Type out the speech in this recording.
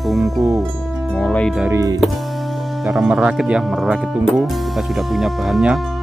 Tungku mulai dari cara merakit ya, merakit tungku. Kita sudah punya bahannya.